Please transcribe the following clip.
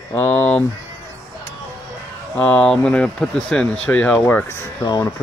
I'm gonna put this in and show you how it works. So I want to put